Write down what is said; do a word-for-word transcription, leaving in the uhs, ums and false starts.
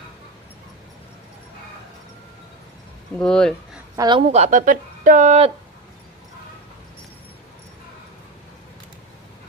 Gul, kalungmu kok apa pedot?